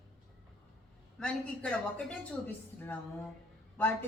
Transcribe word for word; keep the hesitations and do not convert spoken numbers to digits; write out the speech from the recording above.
మనకి ఇక్కడ ఒకటే చూపిస్తున్నాము. వాటి.